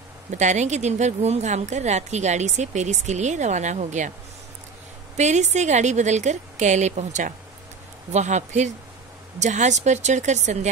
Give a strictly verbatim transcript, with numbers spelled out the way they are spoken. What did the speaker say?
बता रहे हैं कि दिन भर घूम घाम कर रात की गाड़ी से पेरिस के लिए रवाना हो गया। पेरिस से गाड़ी बदलकर कैले पहुंचा। वहां फिर जहाज पर चढ़कर संध्या।